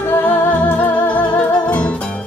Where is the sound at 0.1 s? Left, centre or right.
Left.